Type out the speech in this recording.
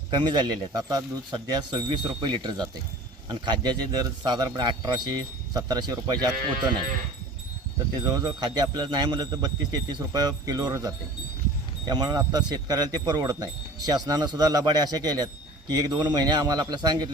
कमी झालेले आहेत. आता दूध सध्या 26 रुपये लिटर जाते आणि खाद्याचे दर साधारणपणे 1800-1700 रुपयाच्या आत होतं नाही. तर ते जवळजवळ खाद्य आपल्याला नाही म्हणलं तर 32-33 रुपये किलोवर जाते. त्यामुळे आता शेतकऱ्याला ते परवडत नाही. शासनानं सुद्धा लबाड्या अशा केल्यात की 1-2 महिने आम्हाला आपल्याला सांगितले.